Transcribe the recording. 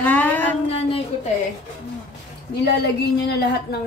Ang nanay ko, te, nilalagay niya na lahat ng